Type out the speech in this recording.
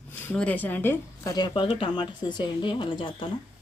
నూరేసానండి. కరివేపాకు టమాటా చూసేయండి అలా చేస్తాను.